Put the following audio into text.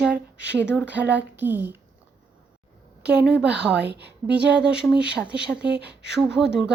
সেঁদুর খেলা কী, কেনই বা হয়? বিজয়া দশমীর সাথে সাথে শুভ দুর্গা।